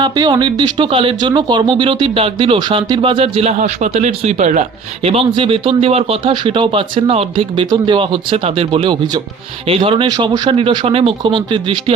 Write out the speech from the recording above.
পেয়ে অনির্দিষ্টকালের জন্য কর্মবিরতির ডাক দিল শান্তিরবাজার জেলা হাসপাতালের সুইপাররা এবং যে বেতন দেওয়ার কথা সেটাও পাচ্ছেন না, অর্ধেক বেতন দেওয়া হচ্ছে তাদের বলে অভিযোগ। এই ধরনের সমস্যা নিরসনে মুখ্যমন্ত্রীর দৃষ্টি।